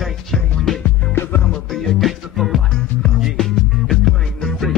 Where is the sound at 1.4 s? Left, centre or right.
Centre.